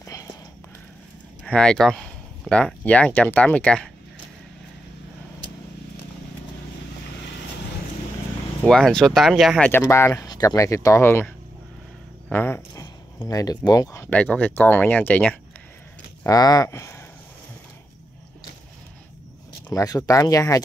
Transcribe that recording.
Hai con. Đó, giá 180k. Qua hình số 8 giá 230 nè, cặp này thì to hơn nè. Đó, hôm nay được 4, đây có cái con nữa nha anh chị nha. Đó. Mã số 8 giá 2.